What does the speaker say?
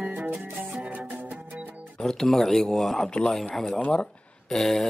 Horta magacaygu waa Cabdulaahi Maxamed Cumar.